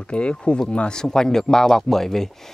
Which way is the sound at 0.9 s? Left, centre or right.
Centre.